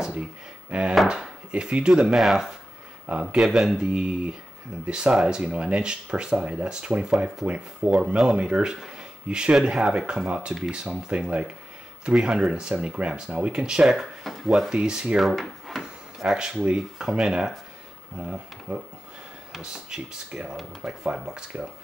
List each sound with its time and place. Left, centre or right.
0.7 s chopping: right
1.0 s speech: centre
2.1 s speech: centre
3.1 s speech: right
3.3 s speech: centre
13.8 s speech: centre
14.7 s speech: centre
15.1 s speech: centre
15.8 s speech: centre